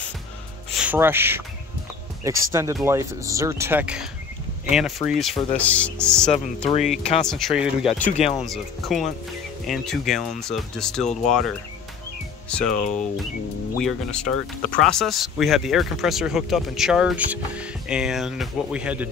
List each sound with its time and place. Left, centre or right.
0.7 s speech: centre
6.3 s speech: left
6.9 s speech: centre
8.2 s speech: left
8.5 s speech: centre
12.4 s speech: centre